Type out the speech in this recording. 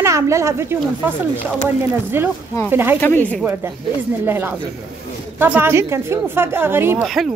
أنا عامله لها فيديو منفصل ان شاء الله ان أنزله في نهاية الأسبوع ده بإذن الله العظيم. طبعا كان في مفاجأة غريبة. حلو.